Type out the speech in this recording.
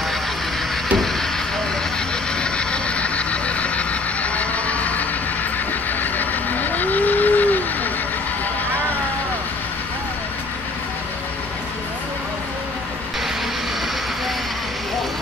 (no speech)